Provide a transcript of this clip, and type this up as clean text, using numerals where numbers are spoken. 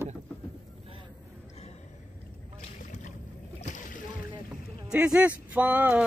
This is fun.